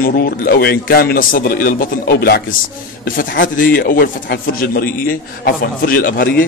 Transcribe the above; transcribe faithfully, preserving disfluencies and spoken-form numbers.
مرور الأوعية إن كان من الصدر إلى البطن أو بالعكس. الفتحات اللي هي أول فتحه الفرجة المريئيه، عفوا الفرجة الابهريه.